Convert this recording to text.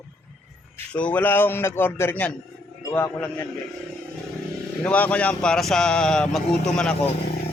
So wala akong nag-order niyan. Gawa ko lang yan, guys. Ginawa ko yan para sa magutom man ako.